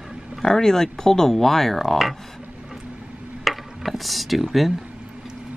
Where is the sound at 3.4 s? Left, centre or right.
Centre.